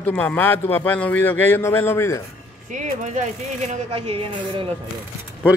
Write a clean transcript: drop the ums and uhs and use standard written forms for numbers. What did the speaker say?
Tu mamá, tu papá en los videos, que ellos no ven los videos. Sí, pues sí, sino que casi yo no quiero que los saludo. ¿Por